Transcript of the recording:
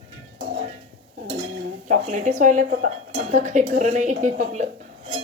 चॉकलेटीच व्हायलेत आता. आता काही खरं नाही आपलं.